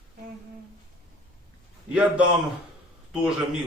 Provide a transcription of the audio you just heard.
Я дам теж міг.